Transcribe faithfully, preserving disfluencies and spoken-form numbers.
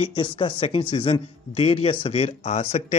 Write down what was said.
इसका second season देर या सवेर आ सकता है।